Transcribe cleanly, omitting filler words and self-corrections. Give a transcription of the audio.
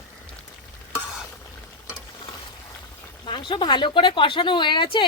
মাংস ভালো করে কষানো হয়ে গেছে।